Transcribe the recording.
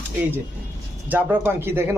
এই যে জাবরা পাখি দেখেন।